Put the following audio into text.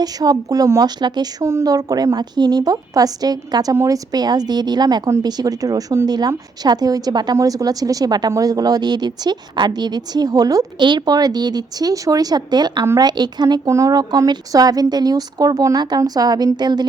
সবগুলো মশলাকে সুন্দর করে মাখিয়ে নিব। ফার্স্টে কাঁচামরিচ, পেঁয়াজ দিয়ে দিলাম, এখন বেশি করে একটু রসুন দিলাম, সাথে ওই যে বাটামরিচগুলো ছিল সেই বাটামরিচগুলোও দিয়ে দিচ্ছি, আর দিয়ে দিচ্ছি হলুদ। এরপরে দিয়ে দিচ্ছি সরিষার তেল। আমরা এখানে কোনো রকমের সয়াবিন তেল ইউজ করব না, কারণ সয়াবিন তেল দিলে